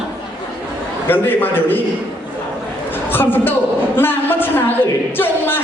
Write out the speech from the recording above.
งั้นรีบมาเดี๋ยวนี้ คอนฟันโดนางมัทนาเอ๋ยจงมา